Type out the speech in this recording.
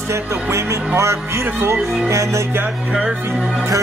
That the women are beautiful and they got curvy.